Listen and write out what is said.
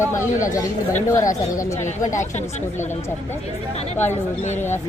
మళ్ళీ ఇలా జరిగింది, బైండ్ ఓవర్ రాశారు కదా, మీరు ఎటువంటి యాక్షన్ తీసుకోవట్లేదు అని చెప్తే వాళ్ళు మీరు.